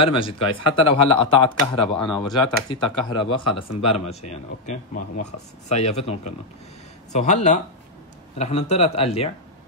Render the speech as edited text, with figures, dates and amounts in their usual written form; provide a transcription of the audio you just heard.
برمجت guys، حتى لو هلا قطعت كهرباء أنا ورجعت أعطيتها كهرباء خلص مبرمجه يعني، okay، ما خلص سيفتهم كلهم. So هلا رح ننطرها تقلع.